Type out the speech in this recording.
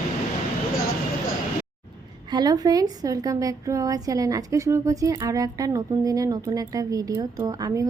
Hello friends, welcome back to our channel. আজকে শুরু করছি আরও একটা নতুন দিনে নতুন একটা ভিডিও। তো আমি